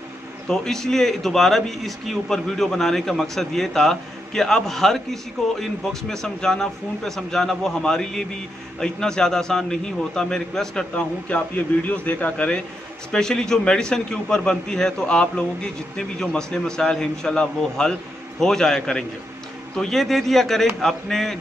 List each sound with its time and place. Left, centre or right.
0.5 s a man's voice: centre
13.1 s a man's voice: centre